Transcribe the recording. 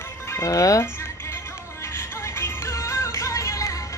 Ờ.